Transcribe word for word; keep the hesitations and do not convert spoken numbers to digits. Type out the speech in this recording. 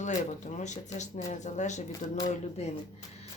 Тому що це ж не залежить від одної людини.